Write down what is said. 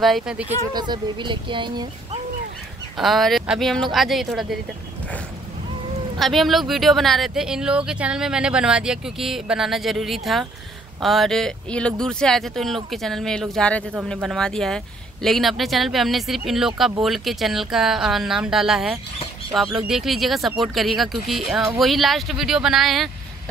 Wife है, देखिए छोटा सा बेबी लेके आई हैं। और अभी हम लोग आ जाइए थोड़ा देर इधर। अभी हम लोग वीडियो बना रहे थे, इन लोगों के चैनल में मैंने बनवा दिया क्योंकि बनाना ज़रूरी था। और ये लोग दूर से आए थे तो इन लोग के चैनल में ये लोग जा रहे थे तो हमने बनवा दिया है। लेकिन अपने चैनल पे हमने सिर्फ इन लोग का बोल के चैनल का नाम डाला है, तो आप लोग देख लीजिएगा, सपोर्ट करिएगा क्योंकि वही लास्ट वीडियो बनाए हैं।